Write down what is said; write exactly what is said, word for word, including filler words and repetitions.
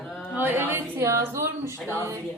Ay evet ya, zormuş. Hadi az yürüyelim.